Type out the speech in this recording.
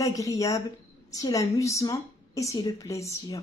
L'agréable, c'est l'amusement et c'est le plaisir.